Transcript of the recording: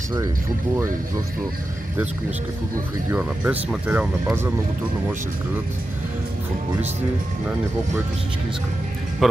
И футбола, и изобщо детско-юношеския футбол в региона. Без материална база много трудно може да се изградат футболисти на ниво, което всички искат.